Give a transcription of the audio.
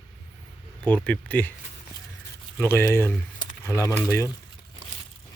450. Ano kaya yun? Halaman ba yun?